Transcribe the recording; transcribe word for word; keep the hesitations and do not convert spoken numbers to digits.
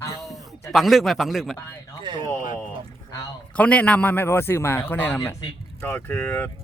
ฝังลึกไหมฝังลึกไหม ก็ เขาแนะนำมาไหมว่าซื้อมาเขาแนะนำไหม ก็คือ